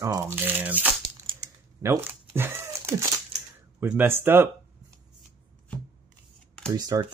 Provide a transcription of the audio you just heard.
Oh, man. Nope. We've messed up. Restart.